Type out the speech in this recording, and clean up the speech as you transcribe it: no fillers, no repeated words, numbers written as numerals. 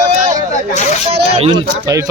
5 5.